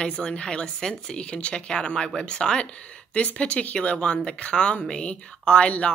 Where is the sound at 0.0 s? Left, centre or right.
Left.